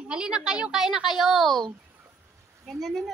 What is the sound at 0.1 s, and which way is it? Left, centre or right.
A woman's voice, centre.